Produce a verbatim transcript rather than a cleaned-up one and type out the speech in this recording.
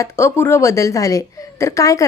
अपूर्व बदल झाले तर काय?